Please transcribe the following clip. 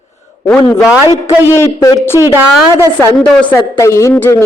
உன் வாழ்க்கையில் பெற்றிடாத சந்தோஷத்தை இன்று.